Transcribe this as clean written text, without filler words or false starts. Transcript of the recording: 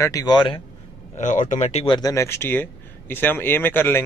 टिगोर है, automatic version XTA, इसे हम ए में कर लेंगे।